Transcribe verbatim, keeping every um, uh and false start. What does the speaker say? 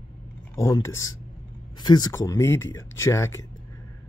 On this physical media jacket.